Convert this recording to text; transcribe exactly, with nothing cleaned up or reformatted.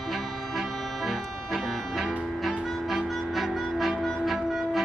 (no speech)